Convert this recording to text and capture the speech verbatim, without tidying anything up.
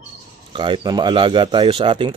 Kahit na maalaga tayo sa ating